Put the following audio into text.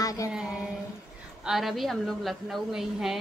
और अभी हम लोग लखनऊ में ही हैं।